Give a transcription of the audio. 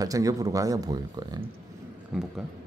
살짝 옆으로 가야 보일 거예요. 한번 볼까요?